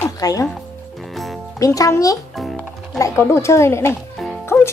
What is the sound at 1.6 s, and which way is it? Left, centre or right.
Speech, left.